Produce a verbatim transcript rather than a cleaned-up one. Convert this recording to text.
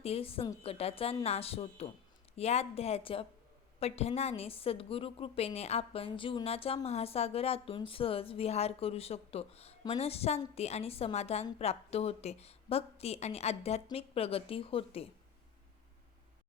संकटाचा नाश होतो. या अध्यायाच्या पठणाने सद्गुरु कृपेने आपण जीवनाच्या महासागरातून सहज विहार करू शकतो. मनःशांती आणि समाधान प्राप्त होते. भक्ती आणि आध्यात्मिक प्रगती होते.